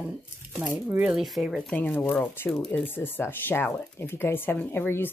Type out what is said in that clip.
My really favorite thing in the world, too, is this shallot. If you guys haven't ever used